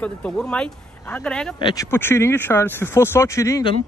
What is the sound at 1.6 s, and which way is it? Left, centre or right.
Speech, centre.